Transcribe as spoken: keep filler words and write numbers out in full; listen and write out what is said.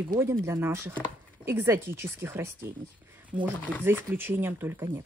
Пригоден для наших экзотических растений. Может быть, за исключением только нет.